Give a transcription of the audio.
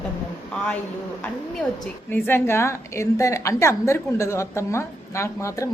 Oil అన్నీ వచ్చాయి. నిజంగా ఎంత అంటే అందరికి ఉండదు అత్తమ్మ, నాకు మాత్రం.